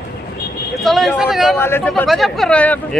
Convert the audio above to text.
ये चलो ऐसा नहीं यार, तुम तो गजब कर रहा है यार।